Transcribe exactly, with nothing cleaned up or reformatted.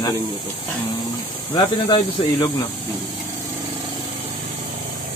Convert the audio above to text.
Kunin mo ito. Mm. Malapit na tayo doon sa ilog, no? Hmm.